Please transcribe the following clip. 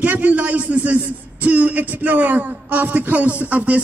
Getting licenses to explore off the coast of this.